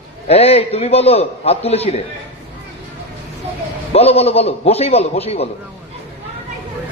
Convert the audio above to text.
এই তুমি বলো, হাত তুলেছিলে, বলো বলো বলো, বসেই বলো, বসেই বলো।